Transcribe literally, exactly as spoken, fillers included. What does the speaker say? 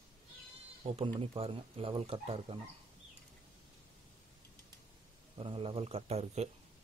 Open பண்ணி பாருங்கள், level கரெக்டாக இருக்கான்னு பாருங்கள். லெவல் கரெக்டாக இருக்குது.